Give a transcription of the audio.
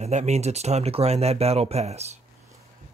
And that means it's time to grind that battle pass.